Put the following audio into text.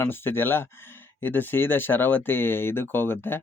ಕಾಣಿಸ್ತಿದೆಯಲ್ಲ, ಇದು ಸೀದಾ ಶರಾವತಿ ಇದಕ್ಕೆ ಹೋಗುತ್ತೆ.